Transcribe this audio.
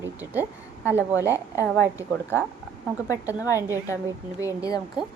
ഇട്ടിട്ട് നല്ലപോലെ വഴറ്റി കൊടുക്കുക. നമുക്ക് പെട്ടെന്ന് വഴണ്ടി കിട്ടാൻ വേണ്ടി നമുക്ക്.